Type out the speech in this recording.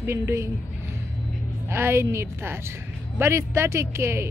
Been doing. I need that. But it's 30K.